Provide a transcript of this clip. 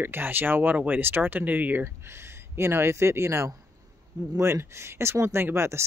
Gosh, y'all, what a way to start the new year. You know, if it, you know, when it's one thing about the